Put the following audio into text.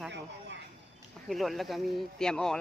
ขึ้นรถแล้วก็มีเตรียมออก